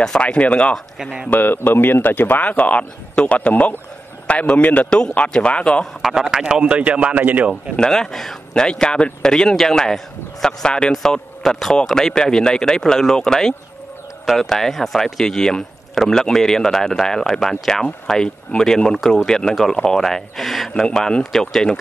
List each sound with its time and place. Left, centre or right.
0.2 s speech: left
1.3 s a man's voice: left
4.8 s speech: centre
6.0 s a man's voice: centre
6.4 s a man's voice: right
7.7 s a man's voice: centre
20.7 s a man's voice: centre